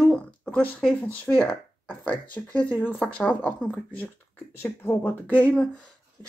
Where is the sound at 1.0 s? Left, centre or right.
Left.